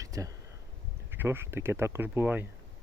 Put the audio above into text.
Що ж, таке також буває.